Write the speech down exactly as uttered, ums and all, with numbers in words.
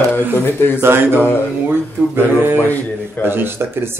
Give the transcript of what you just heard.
Eu também tenho isso. Tá indo na- muito na Growth bem. Machine, cara. A gente está crescendo.